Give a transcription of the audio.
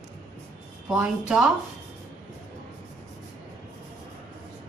Point of